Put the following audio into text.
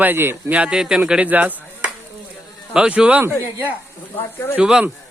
पाहिजे. मी आता त्यांकडेच जास. भाऊ शुभम, शुभम.